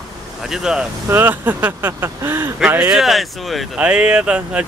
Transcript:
Адидас. Выключай свой этот. А это?